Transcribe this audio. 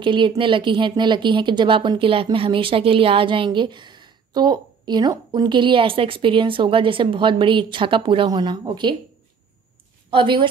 के लिए इतने लकी हैं, इतने लकी हैं कि जब आप उनकी लाइफ में हमेशा के लिए आ जाएंगे तो उनके लिए ऐसा एक्सपीरियंस होगा जैसे बहुत बड़ी इच्छा का पूरा होना। ओके, और व्यूअर्स।